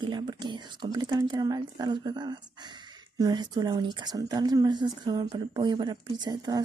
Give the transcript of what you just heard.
Porque eso es completamente normal de todas las personas. No eres tú la única, son todas las embarazadas que sufren por el pollo, por la pizza, de todas.